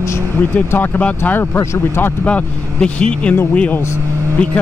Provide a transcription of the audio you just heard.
We did talk about tire pressure. We talked about the heat in the wheels because